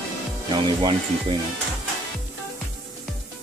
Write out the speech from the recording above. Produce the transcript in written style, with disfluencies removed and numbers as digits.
And only one can clean it.